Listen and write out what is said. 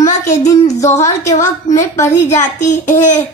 के दिन ज़ोहर के वक्त में पढ़ी जाती है।